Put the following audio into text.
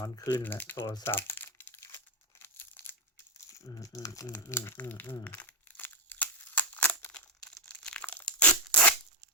อนขึ้นแล้วโทรศัพท์